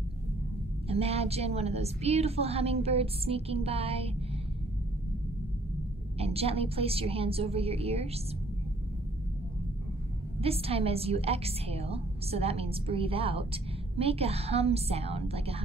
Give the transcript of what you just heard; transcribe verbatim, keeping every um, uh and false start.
Imagine one of those beautiful hummingbirds sneaking by, and gently place your hands over your ears. This time as you exhale, so that means breathe out, make a hum sound like a